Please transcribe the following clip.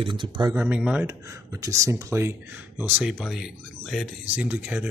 Into programming mode, which is simply, you'll see by the LED is indicator.